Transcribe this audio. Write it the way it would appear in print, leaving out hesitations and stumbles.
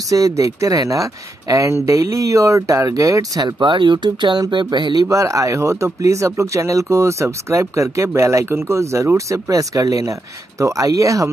से देखते रहना। And daily your targets helper YouTube channel पे पहली बार आए हो तो प्लीज़ आप लोग चैनल को सब्सक्राइब करके बेल आइकन को ज़रूर से प्रेस कर लेना। तो आइए हम।